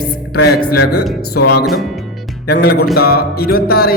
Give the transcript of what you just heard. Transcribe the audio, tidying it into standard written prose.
ട്രാക്സിലേക്ക് സ്വാഗതം. ഞങ്ങൾ കൊടുത്ത 26.